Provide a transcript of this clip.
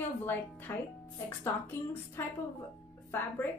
Of like tights, like stockings type of fabric.